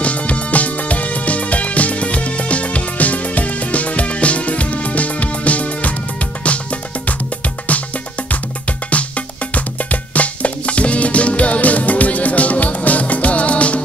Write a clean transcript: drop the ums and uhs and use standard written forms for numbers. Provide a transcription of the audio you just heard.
تمشي بالقلب والهوى خطاف.